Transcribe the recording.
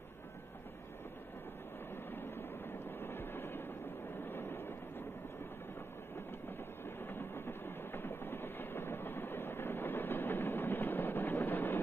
(no speech)